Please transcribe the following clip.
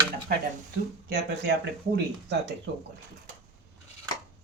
એના ફાડા મૂકશું. ત્યાર પછી આપણે પૂરી સાથે સર્વ કરીશું.